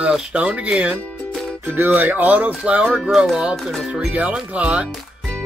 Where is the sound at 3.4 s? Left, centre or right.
Centre.